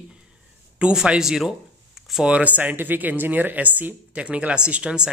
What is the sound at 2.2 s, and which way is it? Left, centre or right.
Speech, right.